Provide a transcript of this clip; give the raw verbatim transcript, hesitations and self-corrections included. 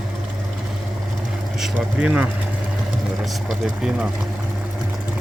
Пішла піна, зараз спаде піна.